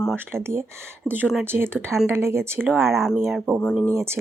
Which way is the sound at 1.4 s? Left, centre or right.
Right.